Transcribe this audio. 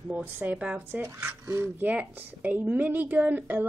More to say about it. You get a minigun, a